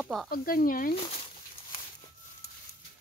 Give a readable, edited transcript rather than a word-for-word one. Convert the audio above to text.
Opo. Pag ganyan.